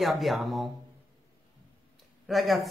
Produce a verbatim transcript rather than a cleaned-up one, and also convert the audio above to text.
Abbiamo, ragazzi.